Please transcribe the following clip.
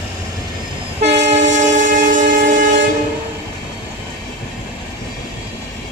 (no speech)